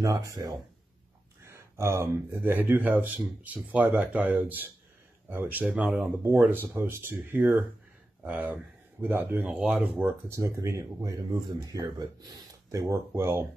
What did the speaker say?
Not fail. They do have some flyback diodes, which they've mounted on the board as opposed to here, without doing a lot of work. It's no convenient way to move them here, but they work well.